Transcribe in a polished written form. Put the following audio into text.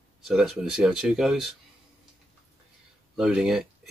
So that's where the CO2 goes. Loading it.